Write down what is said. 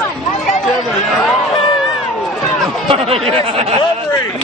Recovery.